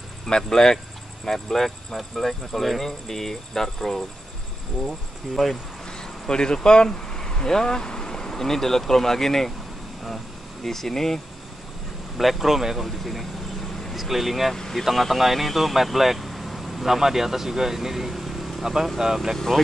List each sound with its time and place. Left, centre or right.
0.4 s speech: centre
5.9 s speech: centre
12.2 s speech: centre
19.3 s speech: centre